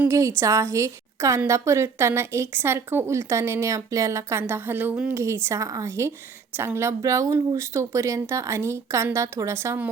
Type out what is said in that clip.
घ्यायचा आहे. कांदा परतताना एकसारखं उलताण्याने आपल्याला कांदा हलवून घ्यायचा आहे, चांगला ब्राऊन होऊस तोपर्यंत आणि कांदा थोडासा.